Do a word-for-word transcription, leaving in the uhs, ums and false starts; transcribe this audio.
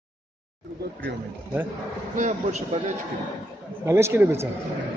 Другой прием. Да? Ну, я больше болячки. Болячки любите?